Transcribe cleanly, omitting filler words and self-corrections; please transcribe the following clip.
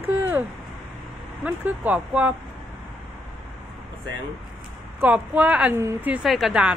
มันคือกรอบกว่า แสง กรอบกว่าอันที่ใส่กระดาษ